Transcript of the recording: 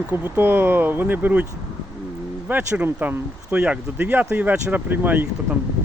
Бо то вони беруть вечором, там, хто як, до 9 вечора приймає їх, хто там.